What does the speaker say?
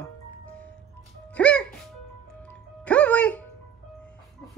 Come here. Come on, boy.